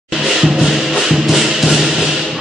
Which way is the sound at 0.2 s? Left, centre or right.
Centre.